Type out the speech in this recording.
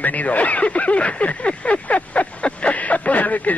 Venido abajo. Vos sabés que